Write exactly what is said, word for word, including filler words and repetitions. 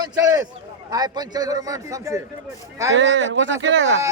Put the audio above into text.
पंचेचाळीस आहे, पंचेचाळीस रुपये समशे. ए, वजन केलंय का?